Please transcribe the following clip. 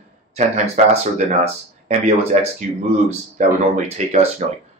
10 times faster than us and be able to execute moves that would normally take us, you know, like